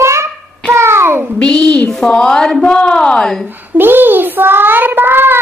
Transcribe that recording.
Apple. B for ball. B for ball.